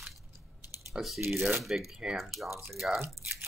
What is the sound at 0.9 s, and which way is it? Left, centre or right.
Speech, centre.